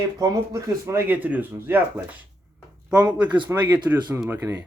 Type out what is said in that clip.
Pamuklu kısmına getiriyorsunuz. Yaklaş. Pamuklu kısmına getiriyorsunuz makineyi.